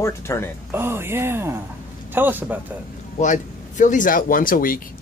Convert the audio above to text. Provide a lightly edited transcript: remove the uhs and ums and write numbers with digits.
To turn in. Oh, yeah. Tell us about that. Well, I fill these out once a week.